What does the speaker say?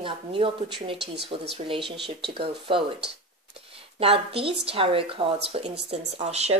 Up new opportunities for this relationship to go forward. Now, these tarot cards, for instance, are showing